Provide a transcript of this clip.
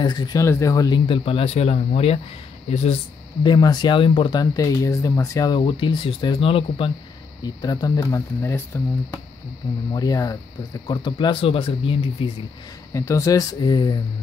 Descripción les dejo el link del Palacio de la Memoria. Eso es demasiado importante y es demasiado útil. Si ustedes no lo ocupan y tratan de mantener esto en memoria, pues, de corto plazo, va a ser bien difícil. Entonces,